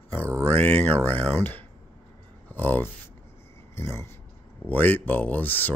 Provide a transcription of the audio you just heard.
A ring around of, you know, white bubbles.